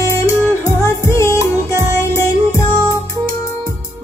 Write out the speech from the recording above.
Em hoa sim cài lên tóc.